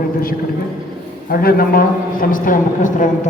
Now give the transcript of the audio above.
ನಿರ್ದೇಶಕರಿಗೆ, ಹಾಗೆ ನಮ್ಮ ಸಂಸ್ಥೆಯ ಮುಖ್ಯಸ್ಥರಾದಂಥ.